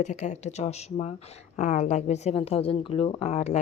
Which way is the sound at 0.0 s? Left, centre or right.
Left.